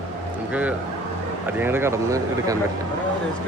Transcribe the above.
നമുക്ക് അധികം അങ്ങോട്ട് കടന്ന് എടുക്കാൻ പറ്റില്ല.